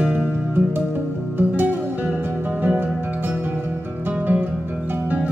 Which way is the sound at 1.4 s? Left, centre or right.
Right.